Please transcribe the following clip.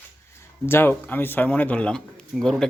যা হোক, আমি 6 মনে ধরলাম গরুটা।